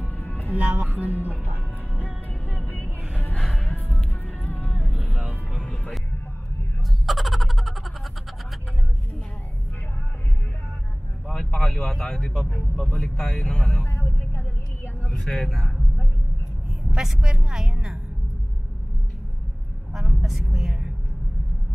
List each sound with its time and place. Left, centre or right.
0.1 s music: left
0.5 s speech: right
0.8 s speech: right
3.3 s music: centre
4.4 s vehicle: left
7.1 s a sound: centre
11.2 s speech: centre
13.8 s a sound: left
15.0 s speech: centre
16.9 s a woman's voice: centre
19.9 s a woman's voice: centre